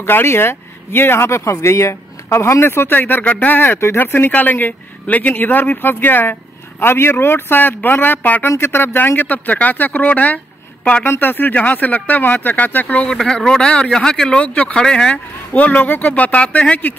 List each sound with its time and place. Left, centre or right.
0.0 s speech: left
13.1 s speech: centre
15.5 s speech: left